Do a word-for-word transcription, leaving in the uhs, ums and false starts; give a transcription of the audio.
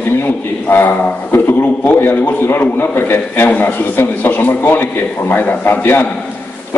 Minuti a, a questo gruppo e alle Voci della Luna, perché è un'associazione di Sasso Marconi che ormai da tanti anni.